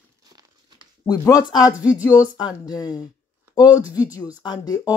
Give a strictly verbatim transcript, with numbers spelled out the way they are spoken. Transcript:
We brought out videos and uh, old videos, and they all.